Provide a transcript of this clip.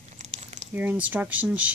Your instruction sheet.